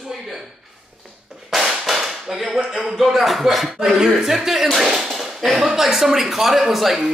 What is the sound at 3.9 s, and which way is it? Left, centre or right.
Speech, centre.